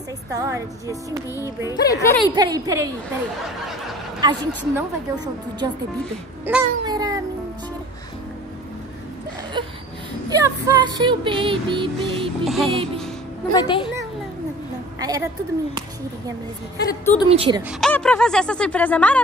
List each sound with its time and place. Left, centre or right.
0.3 s music: centre
1.7 s speech: centre
2.2 s music: centre
4.2 s music: centre
6.4 s a sound: centre
10.3 s music: centre
12.4 s speech: centre
12.7 s music: centre
13.5 s speech: centre
15.0 s a sound: centre
17.3 s speech: centre
17.6 s speech: centre